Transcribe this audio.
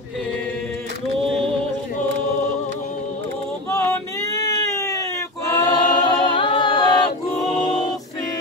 Ubomi.